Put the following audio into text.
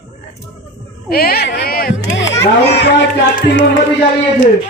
রাহুল প্রায় 4টি মোমবাতি জ্বালিয়েছে।